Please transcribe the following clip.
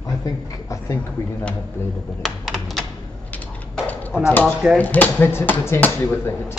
I think we're gonna have bled a bit of equity. On that last game? Potentially with a hit.